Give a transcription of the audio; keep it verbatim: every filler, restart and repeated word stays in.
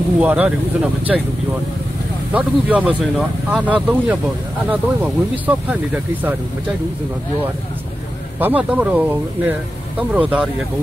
မူဝါဒတွေဦးဇင်းတို့မကြိုက်လို့ပြောတယ်။နောက်တစ်ခုပြောမှဆိုရင်တော့အာဏာသုံးရက်ပေါ့ဗျာ။အာဏာသုံးရက်မှာဝင်ပြီးစွက်ဖက်နေတဲ့ကိစ္စတွေကိုမကြိုက်လို့ဦးဇင်းတို့ပြောရတယ်ကိစ္စ။ဘာမှတပ်မတော်နဲ့တပ်မတော်သားတွေရဲ့ဂုဏ်